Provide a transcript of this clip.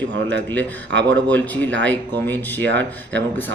ভালো লাগলে আবারও বলছি, like, comment, share এমনকি।